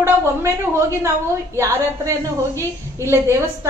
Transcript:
ಕೂಡ ಒಮ್ಮೆನೂ ಹೋಗಿ ನಾವು ಯಾರ ಹತ್ರನೂ ಹೋಗಿ ಇಲ್ಲಿ ದೇವಸ್ಥಾನ.